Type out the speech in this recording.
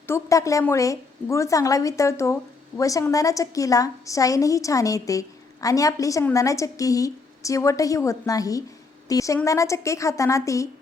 तूप टाकल्यामुळे गूळ चांगला वितळतो व शेंगदाणा चक्कीला शाईनही छान येते आणि आपली शेंगदाणा चक्की ही चिवटही होत नाही. ती शेंगदाणा चक्की खाताना ती.